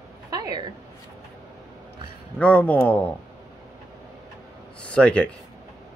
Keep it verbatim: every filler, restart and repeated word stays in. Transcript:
Fire. Normal. Psychic.